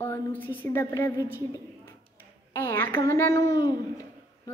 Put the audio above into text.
Ó, não sei se dá pra ver direito. É, a câmera não.